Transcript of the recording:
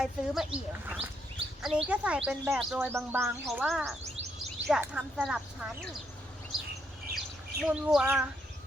ซื้อมาอีกนะคะ อันนี้จะใส่เป็นแบบโรยบางๆ เพราะว่า จะทำสลับชั้น มูลวัว